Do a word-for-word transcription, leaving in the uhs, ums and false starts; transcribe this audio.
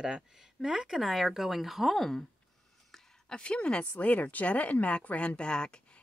Mac and I are going home. A few minutes later, Jetta and Mac ran back.